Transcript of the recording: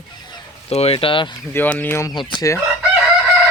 তো এটা দেওয়ার নিয়ম হচ্ছে।